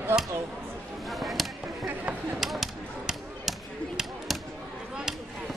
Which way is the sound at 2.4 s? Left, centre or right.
Centre.